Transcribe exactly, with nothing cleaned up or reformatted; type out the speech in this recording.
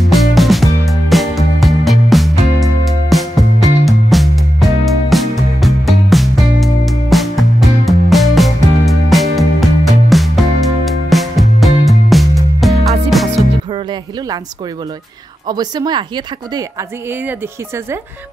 আজি ভাস্বতীৰ ঘৰলৈ আহিলোঁ লাঞ্চ কৰিবলৈ। অৱশ্যে মই আহিয়ে থাকোঁ দেই। আজি এই দেখিছে যে।